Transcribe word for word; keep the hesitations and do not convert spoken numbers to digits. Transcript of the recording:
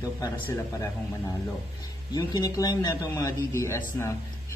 Para sila parehong manalo. Yung kiniklaim na itong mga D D S na